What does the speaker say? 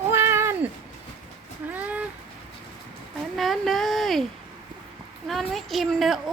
อ้วน ไปนอนเลย นอนไม่อิ่มเด้อ.